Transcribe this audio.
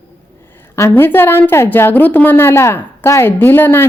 आम्ही जर आमच्या जागृत मनाला काय दिलं नाही.